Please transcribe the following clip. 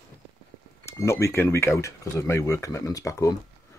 Not week in, week out, because of my work commitments back home.